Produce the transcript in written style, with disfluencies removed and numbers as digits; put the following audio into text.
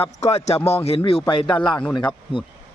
ครับก็จะมองเห็นวิวไปด้านล่างนู่นนะครับนู่น